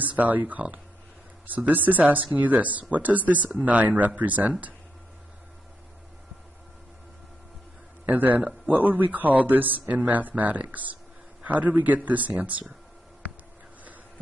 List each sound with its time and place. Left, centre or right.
0.0 s speech: right
8.1 s speech: right